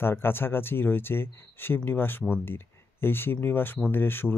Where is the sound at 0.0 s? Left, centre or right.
Left.